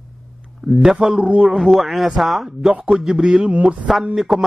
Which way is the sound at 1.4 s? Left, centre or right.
Centre.